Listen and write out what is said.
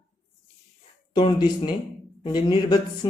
तोंड दिसणे म्हणजे निर्भत्सना.